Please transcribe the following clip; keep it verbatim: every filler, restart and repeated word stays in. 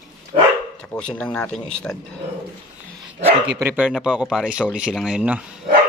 Tapusin lang natin yung stud. Tapos nag-prepare na po ako para isoli sila ngayon, no.